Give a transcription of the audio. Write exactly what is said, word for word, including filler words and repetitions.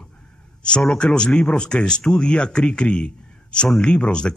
Solo que los libros que estudia Cricri son libros de